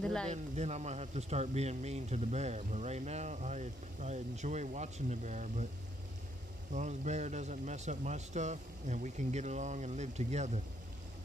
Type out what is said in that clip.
Well, then I'm gonna have to start being mean to the bear. But right now, I enjoy watching the bear. But as long as bear doesn't mess up my stuff and we can get along and live together.